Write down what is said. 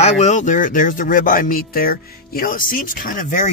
I will. There's the ribeye meat there. You know, it seems kind of very